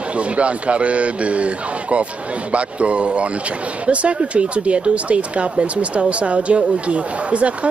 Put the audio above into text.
To go and carry the corpse back to Onitsha. The secretary to the Edo State government, Mr. Osarodion Ogie, is accompanied